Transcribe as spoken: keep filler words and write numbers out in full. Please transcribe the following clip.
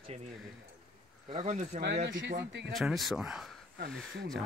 C'è neve. Però quando siamo arrivati qua Non c'è nessuno. No, nessuno.